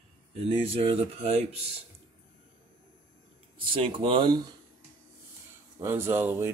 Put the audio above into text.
And these are the pipes. Sink 1 runs all the way